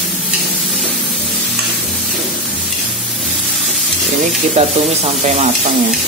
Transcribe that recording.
Ini kita tumis sampai matang ya.